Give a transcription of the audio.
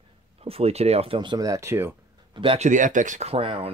Hopefully today I'll film some of that too. Back to the FX Crown.